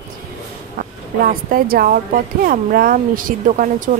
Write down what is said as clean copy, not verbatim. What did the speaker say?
রাস্তায় যাওয়ার পথে আমরা মিষ্টির দোকানে চলে।